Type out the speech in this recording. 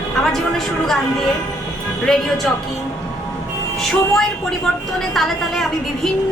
আমার জীবনের শুরু গান দিয়ে, রেডিও জকি। সময়ের পরিবর্তনে তালে তালে আমি বিভিন্ন